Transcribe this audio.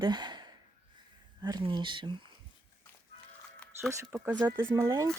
Гарнішим. Що ще показати з маленьких?